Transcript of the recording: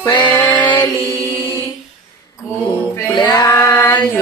Feliz cumpleaños.